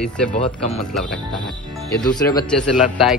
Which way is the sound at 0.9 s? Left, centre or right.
Centre.